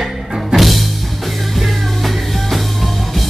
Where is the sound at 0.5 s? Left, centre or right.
Right.